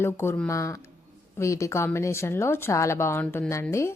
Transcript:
కుర్మా వీటి కాంబినేషన్లో చాలా బాగుంటుందండి.